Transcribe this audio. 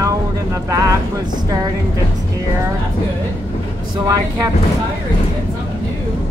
Out and the back was starting to tear. That's good. So I kept Retire and get something new.